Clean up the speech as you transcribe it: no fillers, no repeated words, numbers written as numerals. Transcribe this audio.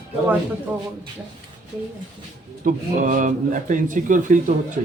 কেউ হয়তো তো এই আর কি। তো একটা ইনসিকিউর ফিল তো হচ্ছে।